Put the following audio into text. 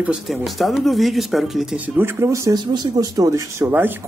Que você tenha gostado do vídeo, espero que ele tenha sido útil para você. Se você gostou, deixe o seu like,